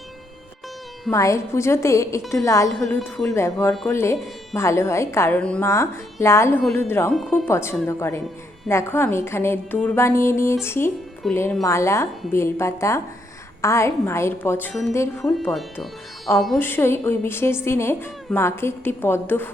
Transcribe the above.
মায়ের পুজোতে একটু লাল হলুদ ফুল ব্যবহার করলে ভালো হয়, কারণ মা লাল হলুদ রং খুব পছন্দ করেন। দেখো আমি এখানে দূর্বা নিয়ে নিয়েছি, ফুলের মালা, বেলপাতা আর মায়ের পছন্দের ফুল পদ্ম। অবশ্যই ওই বিশেষ দিনে মাকে একটি পদ্ম।